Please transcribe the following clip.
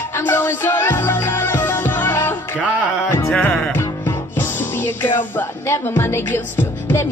I'm going solo, lo, lo, lo, lo, lo. God damn. Used to be a girl, but never mind, I used to. Let me.